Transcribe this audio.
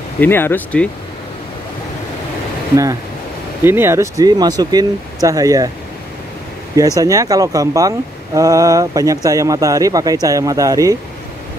Ini harus dimasukin cahaya. Biasanya kalau gampang banyak cahaya matahari, pakai cahaya matahari.